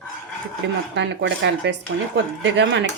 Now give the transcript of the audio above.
ఇప్పుడు మొత్తాన్ని కూడా కలిపేసుకొని కొద్దిగా మనకి.